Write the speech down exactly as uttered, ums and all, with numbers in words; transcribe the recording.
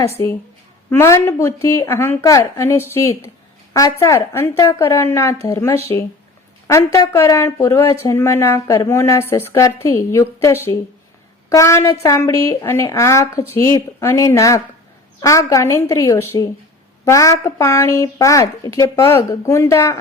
છે. મન, બુદ્ધિ, અહંકાર અને ચિત્ત આ ચાર અંતઃકરણના ધર્મ છે. અંતઃકરણ પૂર્વજન્મના કર્મોના સંસ્કારથી યુક્ત છે. કાન, ચામડી અને આંખ, જીભ અને નાક આ જ્ઞાનેન્દ્રિયો છે. વાક, પાણી, પાદ એટલે પગ, ગુંદા.